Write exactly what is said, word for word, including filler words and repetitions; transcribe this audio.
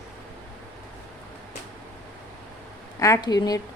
આઠ યુનિટ.